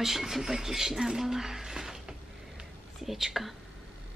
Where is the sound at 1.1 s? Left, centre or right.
Centre.